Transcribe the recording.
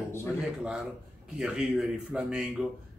Mas é claro que River e Flamengo.